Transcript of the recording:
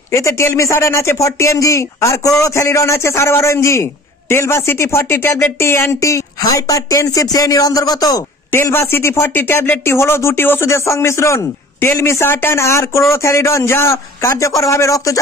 এতে টেলমিসার্টান আছে 40 mg আর ক্লোরোথ্যালিডন আছে 12.5 mg। Telva city 40 ট্যাবলেটটি অ্যান্টি হাইপারটেনসিভ শ্রেণীর অন্তর্গত। টেলভা সিটি 40 ট্যাবলেটটি হলো দুটি ওষুধের সংমিশ্রণ, টেলমিসার্টান আর ক্লোরোথ্যালিডন, যা কার্যকরভাবে রক্তচাপ।